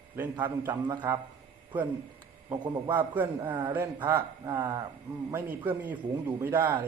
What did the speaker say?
เล่นพระต้องจำนะครับ เพื่อนบางคนบอกว่าเพื่อนเล่นพระ ไม่มีเพื่อนไม่มีฝูงอยู่ไม่ได้